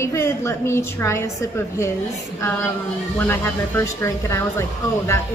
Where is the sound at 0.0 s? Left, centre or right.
Centre.